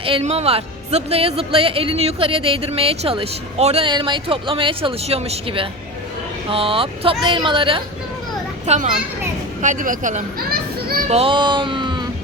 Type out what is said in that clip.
Elma var. Zıplaya zıplaya elini yukarıya değdirmeye çalış. Oradan elmayı toplamaya çalışıyormuş gibi. Hop, topla elmaları. Tamam. Hadi bakalım. Bom.